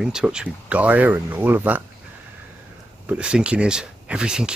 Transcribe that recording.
In touch with Gaia and all of that. But the thinking is, everything